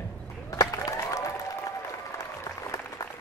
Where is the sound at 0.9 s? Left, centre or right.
Left.